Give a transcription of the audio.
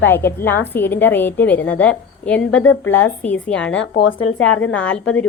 പാക്കറ്റിൽ ആ സീഡിന്റെ റേറ്റ് വരുന്നത് 80 പ്ലസ് CC ആണ്. Postal charge 40.